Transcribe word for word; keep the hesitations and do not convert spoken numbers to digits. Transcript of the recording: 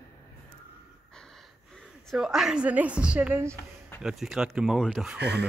So, also nächste Challenge. Er hat sich gerade gemault da vorne.